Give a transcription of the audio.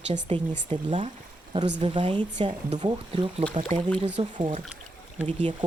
Частині стебла розвивається двох-трьохлопатевий ризофор, від якого